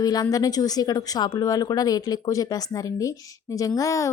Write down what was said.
వీళ్ళందరినీ చూసి ఇక్కడ షాపుల వాళ్ళు కూడా రేట్లు ఎక్కువ చెప్పేస్తున్నారండి. నిజంగా.